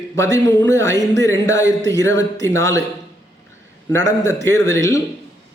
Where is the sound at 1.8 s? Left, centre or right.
Right.